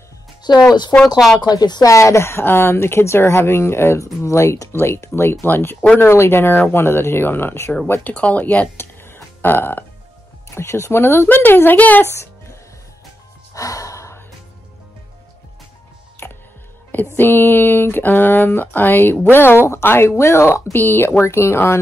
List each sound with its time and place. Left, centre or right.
0.4 s music: left
0.9 s a woman's voice: left
1.4 s a woman's voice: left
7.9 s speech: left
8.7 s burping: left
10.5 s a woman's voice: left
12.1 s music: left
13.5 s gasp: left
16.9 s a woman's voice: left